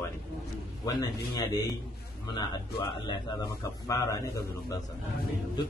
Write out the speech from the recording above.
Ne. Wannan jinya da yayi, muna addu'a Allah ya sa zama kafara ne ga zunubansa. Duk.